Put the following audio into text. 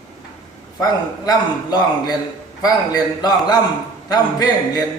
ฟังลำร้องเล่นฟังเล่นร้องลำทำเพลงเล่น